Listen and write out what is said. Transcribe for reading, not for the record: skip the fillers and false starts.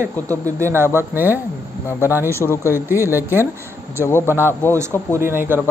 कुतुबुद्दीन ऐबक ने बनानी शुरू करी थी, लेकिन जब वो इसको पूरी नहीं कर पाए।